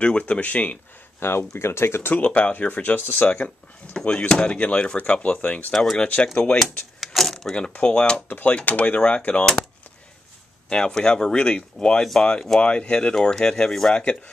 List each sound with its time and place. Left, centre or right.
0.0 s speech: left
1.2 s speech: left
2.1 s speech: left
4.1 s speech: centre
7.1 s a sound: centre
7.7 s speech: left
8.3 s speech: left
10.7 s speech: centre
13.9 s speech: left